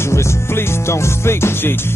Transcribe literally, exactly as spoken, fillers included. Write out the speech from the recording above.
Please don't sleep, G.